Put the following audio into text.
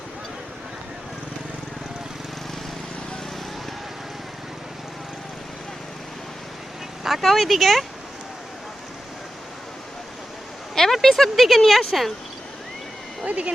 তাকাও এদিকে, এবার পিছের দিকে নিয়ে আসেন, ওইদিকে।